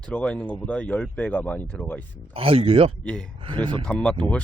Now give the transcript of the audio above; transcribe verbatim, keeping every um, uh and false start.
들어가 있는 것보다 열 배가 많이 들어가 있습니다. 아, 이게요? 예. 그래서 단맛도 훨씬.